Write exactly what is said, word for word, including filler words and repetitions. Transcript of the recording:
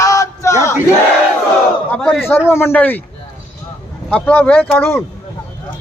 या ठिकाणी आपण सर्व मंडळी आपला वेळ काढून.